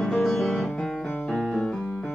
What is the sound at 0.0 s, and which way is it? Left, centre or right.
Music, centre.